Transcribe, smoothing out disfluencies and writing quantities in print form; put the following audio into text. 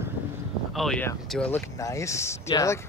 Oh yeah. Do I look nice? Do I look?